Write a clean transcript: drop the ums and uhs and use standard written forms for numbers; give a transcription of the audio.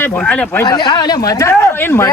અલે ભાઈ બકા, અલે મજા એને.